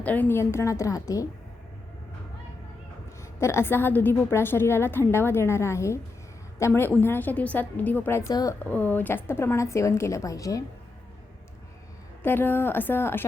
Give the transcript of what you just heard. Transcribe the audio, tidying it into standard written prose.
पातळी नियंत्रणात राहते. तर असा हा दुधी भोपळा शरीराला थंडावा देणारा आहे. त्यामुळे उन्हाळ्याच्या दिवसात दुधी भोपळ्याचं जास्त प्रमाणात सेवन केलं पाहिजे. तर असं अशा.